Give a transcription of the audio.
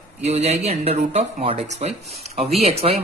ये हो जाएगी under root of mod x y, और we x Y.